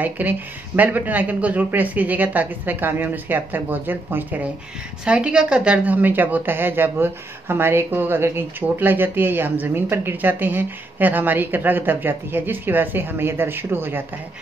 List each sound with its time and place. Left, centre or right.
0.0 s a woman's voice: right
5.0 s a woman's voice: centre; by 14.0 s right